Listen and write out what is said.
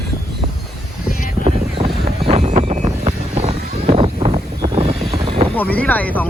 ของผมอยู่ที่ไหล